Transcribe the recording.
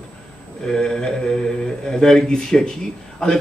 energii z sieci, ale